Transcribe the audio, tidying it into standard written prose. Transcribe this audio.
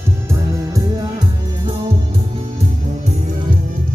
ไม่เหลือให้เฮา